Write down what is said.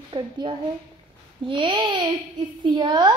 कर दिया है। ये it's here.